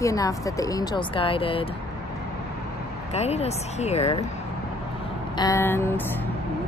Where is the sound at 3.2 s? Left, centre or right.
Left.